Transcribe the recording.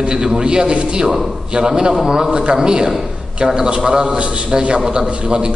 Με τη δημιουργία δικτύων, για να μην απομονώνεται καμία και να κατασπαράζεται στη συνέχεια από τα επιχειρηματικά.